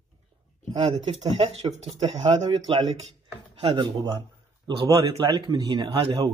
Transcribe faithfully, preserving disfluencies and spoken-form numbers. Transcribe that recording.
هذا تفتحه، شوف تفتحه هذا ويطلع لك هذا الغبار، الغبار يطلع لك من هنا، هذا هو.